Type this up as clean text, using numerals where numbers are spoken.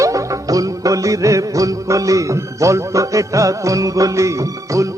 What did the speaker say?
ফুলকলি রে ফুলকলি, বলতো এটা কোন গলি? ফুল।